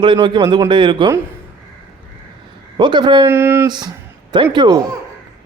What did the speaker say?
உங்களை நோக்கி வந்து கொண்டே இருக்கும். Okay friends, thank you.